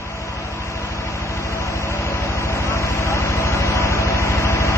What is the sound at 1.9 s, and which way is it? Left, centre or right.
Vehicle, left.